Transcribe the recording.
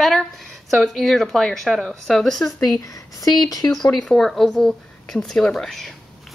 Better, so it's easier to apply your shadow. So this is the C244 Oval Concealer Brush.